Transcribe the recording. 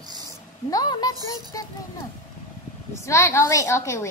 No, not like that, my love. This one? Oh, wait. Okay, wait.